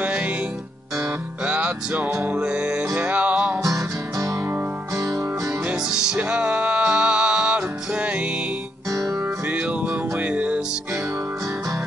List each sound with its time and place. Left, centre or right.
0.0 s music: centre
1.4 s music: centre
3.6 s music: right
6.1 s music: centre
8.9 s music: right
9.5 s music: centre